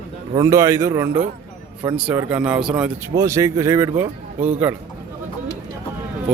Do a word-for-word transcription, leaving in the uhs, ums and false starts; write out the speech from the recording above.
రెండు ఐదు రెండు. ఫండ్స్ ఎవరికైనా అవసరం అయితే పో, చేయి చేయి పెట్టుకో పొదుగుకాడు.